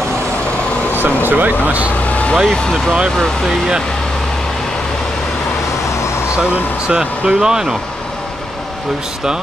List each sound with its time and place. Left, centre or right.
1.0 s speech: right
2.0 s vehicle: left
2.5 s speech: centre
3.4 s speech: centre
6.9 s speech: centre